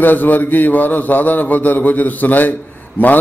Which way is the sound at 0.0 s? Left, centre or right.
Left.